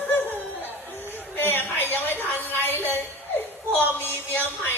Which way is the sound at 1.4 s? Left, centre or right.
Left.